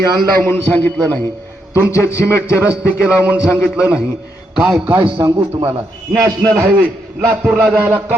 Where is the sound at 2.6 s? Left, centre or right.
Centre.